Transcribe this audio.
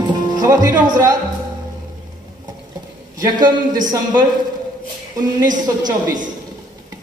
ख़वातीन हज़रात, 1 दिसंबर 1924।